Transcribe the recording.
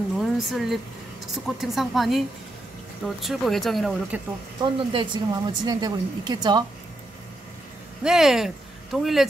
논슬립 특수 코팅 상판이 또 출고 예정이라고 이렇게 또 떴는데 지금 한번 진행되고 있겠죠? 네, 동일내.